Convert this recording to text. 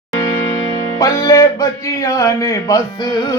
پلے بچیاں نیں بس۔